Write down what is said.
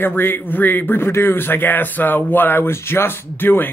Reproduce, I guess, what I was just doing.